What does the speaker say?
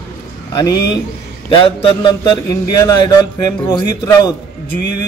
आणि त्या तदनंतर Indian idol fame Rohit Raut, Jui.